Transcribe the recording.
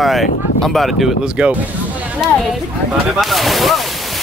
All right, I'm about to do it. Let's go.